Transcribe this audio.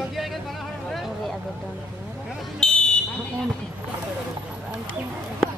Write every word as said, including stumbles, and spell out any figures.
अरे अगर।